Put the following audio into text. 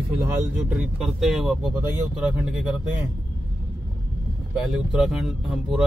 फिलहाल जो ट्रिप करते हैं वो आपको पता ही है, उत्तराखंड के करते हैं। पहले उत्तराखंड हम पूरा।